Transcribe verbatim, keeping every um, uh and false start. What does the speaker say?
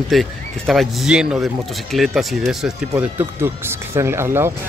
Que estaba lleno de motocicletas y de ese tipo de tuk-tuks que están al lado.